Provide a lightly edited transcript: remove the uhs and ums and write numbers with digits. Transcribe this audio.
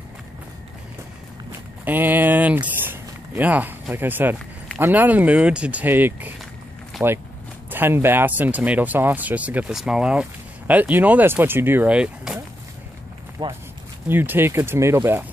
And yeah, like I said, I'm not in the mood to take like 10 baths in tomato sauce just to get the smell out. You know that's what you do, right? What? You take a tomato bath.